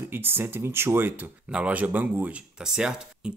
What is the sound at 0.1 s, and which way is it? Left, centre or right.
Speech, right.